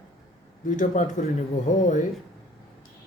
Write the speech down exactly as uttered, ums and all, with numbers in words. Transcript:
দুইটা পার্ট করে নেব। হয়।